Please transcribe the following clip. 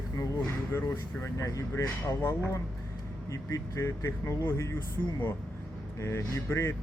Технологію вирощування гібрид Авалон і під технологію Сумо гібрид.